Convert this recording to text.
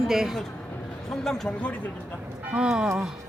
네. 성당 종소리 들린다. 어.